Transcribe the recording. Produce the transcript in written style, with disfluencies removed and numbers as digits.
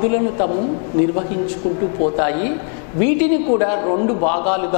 విధులను తాము నిర్వహించుకుంటూ పోతాయి. వీటిని కూడా రెండు భాగాలుగా.